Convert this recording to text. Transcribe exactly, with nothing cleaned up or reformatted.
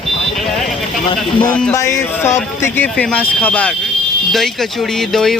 মুম্বাইয়ের সব থেকে ফেমাস খাবার দই কচুরি, দই।